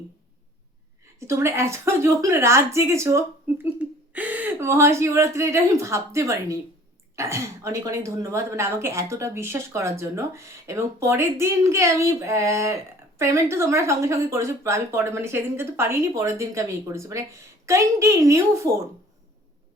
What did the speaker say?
তোমরা এতজন রাত জেগেছো মহাশিবরাত্রি, এটা আমি ভাবতে পারিনি। অনেক অনেক ধন্যবাদ, মানে আমাকে এতটা বিশ্বাস করার জন্য। এবং পরের দিনকে আমি পেমেন্ট তো তোমরা সঙ্গে সঙ্গে করেছো, আমি পরে মানে সেদিনকে তো পারিনি, পরের দিনকে আমি এই করেছি, মানে কন্টিনিউ ফোন।